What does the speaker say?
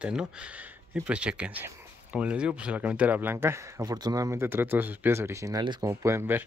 ¿No? Y pues chéquense. Como les digo, pues la camioneta era blanca. Afortunadamente trae todas sus piezas originales, como pueden ver.